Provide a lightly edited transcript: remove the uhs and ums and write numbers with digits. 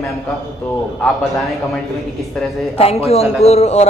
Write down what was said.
Ma'am का। तो आप बताएं कमेंट में कि किस तरह से। Thank you अंकुर और।